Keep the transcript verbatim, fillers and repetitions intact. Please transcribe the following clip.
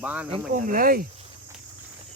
บ้าน เอ็งอุ้มเลย